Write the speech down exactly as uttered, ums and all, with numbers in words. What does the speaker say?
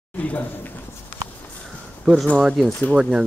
Пыржино один. Сегодня.